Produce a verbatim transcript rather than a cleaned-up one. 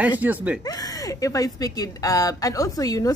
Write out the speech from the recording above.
Excuse me. If I speak in, um, and also, you know.